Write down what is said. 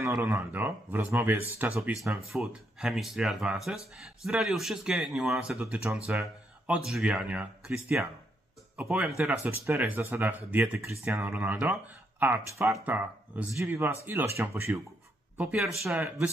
Ronaldo w rozmowie z czasopismem Food Chemistry Advances zdradził wszystkie niuanse dotyczące odżywiania Cristiano. Opowiem teraz o czterech zasadach diety Cristiano Ronaldo, a czwarta zdziwi Was ilością posiłków. Po pierwsze,